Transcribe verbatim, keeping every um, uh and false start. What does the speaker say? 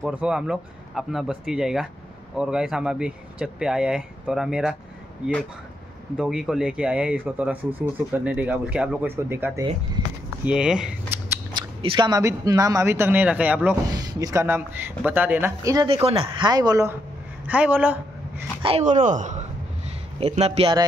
परसों हम लोग अपना बस्ती जाएगा। और गाइस हम अभी छत पे आया है, थोड़ा मेरा ये डॉगी को लेके आया है, इसको थोड़ा सूसू वूसू करने देगा बोल के आप लोग को इसको दिखाते हैं। ये है, इसका हम अभी नाम अभी तक नहीं रखा है, आप लोग इसका नाम बता देना। इधर देखो ना, हाय बोलो, हाय बोलो, हाय बोलो, इतना प्यारा है।